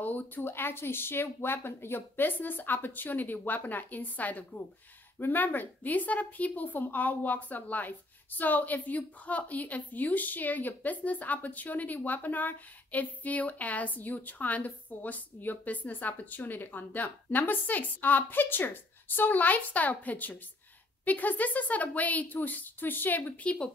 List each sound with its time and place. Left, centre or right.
0.0 s a woman's voice: left